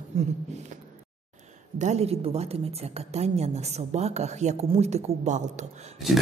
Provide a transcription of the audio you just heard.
Далі відбуватиметься катання на собаках, як у мультику Балто.